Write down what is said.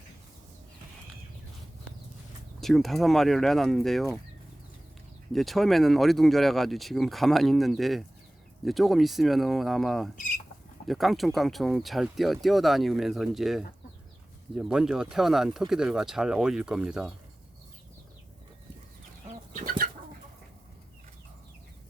지금 5마리를 내놨는데요. 이제 처음에는 어리둥절해 가지고 지금 가만히 있는데 이제 조금 있으면은 아마 이제 깡충깡충 잘 뛰어다니면서 이제 먼저 태어난 토끼들과 잘 어울릴 겁니다.